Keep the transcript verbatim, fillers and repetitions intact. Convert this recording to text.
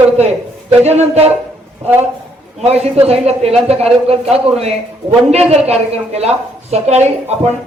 करतोय. त्याच्यानंतर अ, मगाशी तो सांगितलं, तेलांचा कार्यक्रम का करू नये? वन डे जर कार्यक्रम केला, सकाळी आपण.